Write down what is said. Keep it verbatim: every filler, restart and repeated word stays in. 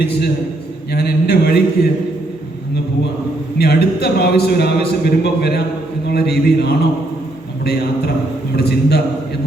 ഞാൻ എന്റെ വഴിക്ക് അങ്ങ് പോവാം, ഇനി അടുത്ത പ്രാവശ്യം ഒരു ആവശ്യം വരുമ്പം വരാം എന്നുള്ള രീതിയിലാണോ നമ്മുടെ യാത്ര, നമ്മുടെ ചിന്ത എന്ന്?